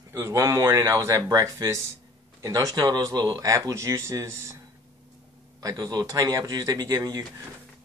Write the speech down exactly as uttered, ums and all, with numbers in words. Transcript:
It was one morning I was at breakfast, and don't you know those little apple juices? Like those little tiny apple juices they be giving you?